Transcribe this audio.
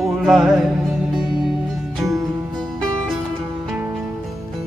Life too.